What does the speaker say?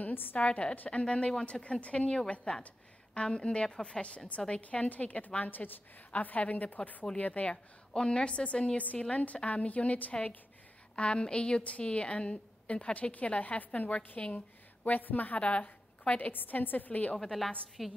Started, and then they want to continue with that in their profession. So they can take advantage of having the portfolio there. Or nurses in New Zealand, Unitec, AUT, and in particular have been working with Mahara quite extensively over the last few